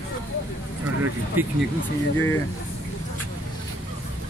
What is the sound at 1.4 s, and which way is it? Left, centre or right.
Speech, centre.